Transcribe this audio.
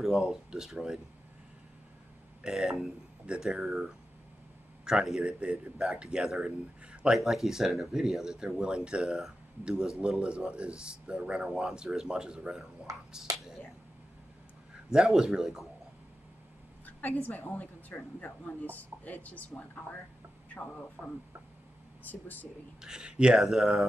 Well destroyed, and that they're trying to get it back together. And like he said in a video, that they're willing to do as little as the renter wants or as much as the renter wants. And that was really cool. I guess my only concern on that one is it's just 1 hour travel from Cebu City. Yeah, the